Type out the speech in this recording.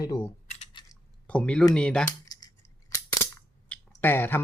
ให้ดู ผมมีรุ่นนี้นะ แต่ทำ